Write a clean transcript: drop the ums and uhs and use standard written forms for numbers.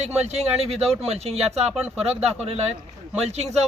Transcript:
Mulching आणि without mulching याचा आपण फरक दाखवलेला आहे. मल्चिंगचा.